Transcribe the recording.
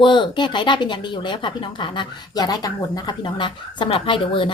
World แก้ไขได้เป็นอย่างดีอยู่แล้วค่ะพี่น้องค่ะนะอย่าได้กังวลนะคะพี่น้องนะสำหรับไพ่ The World.